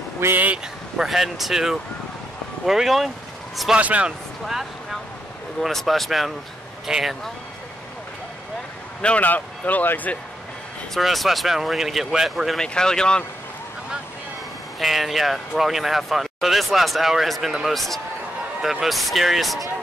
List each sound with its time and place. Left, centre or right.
0.2 s speech: right
0.9 s speech: centre
3.7 s speech: right
5.6 s speech: centre
9.0 s speech: left
11.0 s speech: centre
12.5 s speech: centre
14.8 s speech: centre